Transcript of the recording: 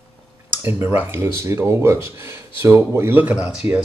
And miraculously it all works. So what you're looking at here